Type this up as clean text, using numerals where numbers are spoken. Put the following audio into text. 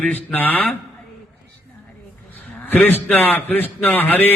Krishna Krishna Krishna Hare.